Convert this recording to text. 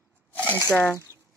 There's a